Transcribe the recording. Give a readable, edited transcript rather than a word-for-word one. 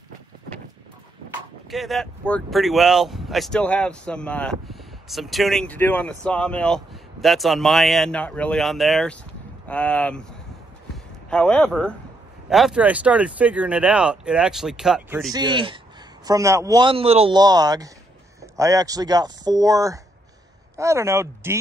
Okay, that worked pretty well. I still have some tuning to do on the sawmill. That's on my end, not really on theirs. However, after I started figuring it out, it actually cut pretty good. See, from that one little log, I actually got four, I don't know,